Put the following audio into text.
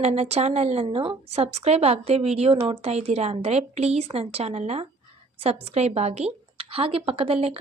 ನನ್ನ ಚಾನಲನ್ನು ಸಬ್ಸ್ಕ್ರೈಬ್ ಆಗದೆ ವಿಡಿಯೋ ನೋಡ್ತಾ ಇದ್ದೀರಾ ಅಂದರೆ ಪ್ಲೀಸ್ ನನ್ನ ಚಾನಲ್ನ ಸಬ್ಸ್ಕ್ರೈಬ್ ಆಗಿ, ಹಾಗೆ ಪಕ್ಕದಲ್ಲೇ.